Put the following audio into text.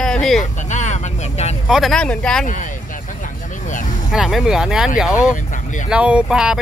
พี่ แต่หน้ามันเหมือนกัน อ๋อแต่หน้าเหมือนกัน ใช่แต่ข้างหลังจะไม่เหมือน ข้างหลังไม่เหมือนงั้นเดี๋ยว เป็นสามเหลี่ยม เราพาไป